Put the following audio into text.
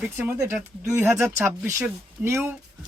ফেব্রিক্সের মধ্যে এটা 2026-এর নিউ।